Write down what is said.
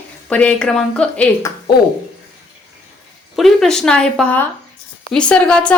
पर्याय क्रमांक 1, ओ. पुढील प्रश्न आहे पहा, विसर्गाचा.